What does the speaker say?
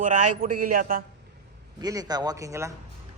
आई कुठे गेली आता? गेली का वॉकिंगला?